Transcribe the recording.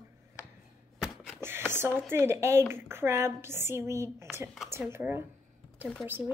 Salted egg crab seaweed tempura. Tempura seaweed.